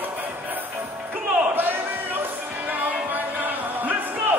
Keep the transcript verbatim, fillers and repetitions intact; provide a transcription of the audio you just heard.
Come on. Baby, you should know by now. Let's go.